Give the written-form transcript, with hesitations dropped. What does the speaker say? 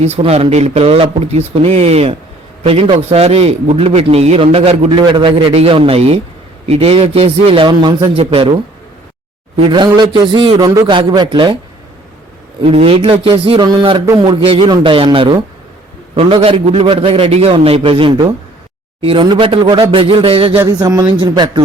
తీసుకున్నారంటే వీళ్ళు పిల్లలప్పుడు తీసుకుని ప్రజెంట్ ఒకసారి గుడ్లు పెట్టినాయి. రెండో గారి గుడ్లు పెట్టడానికి రెడీగా ఉన్నాయి. ఈ ఏజ్ వచ్చేసి 11 మంత్స్ అని చెప్పారు. వీటి రంగులు వచ్చేసి రెండు కాకిపెట్టలే. వీటి వెయిట్లు వచ్చేసి 2.5 to 3 కేజీలు ఉంటాయి అన్నారు. రెండో గారి గుడ్లు పెడతాకి రెడీగా ఉన్నాయి ప్రజెంట్. ఈ రెండు పెట్టెలు కూడా బ్రెజిల్ రైజా జాతికి సంబంధించిన పెట్టలు.